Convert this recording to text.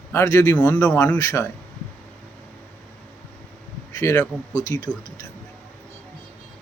আর যদি মন্দ মানুষ হয়, সে এরকম পতিত হতে থাকবে।